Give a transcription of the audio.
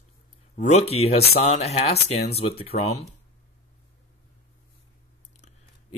Rookie Hassan Haskins with the chrome.